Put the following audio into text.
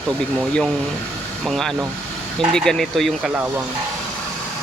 Tubig mo, yung mga ano, hindi ganito yung kalawang.